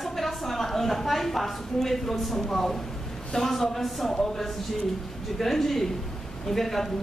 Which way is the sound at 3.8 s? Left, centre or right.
Centre.